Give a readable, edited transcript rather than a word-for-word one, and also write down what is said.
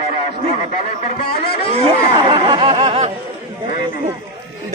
Kembali berbahaya. Ini.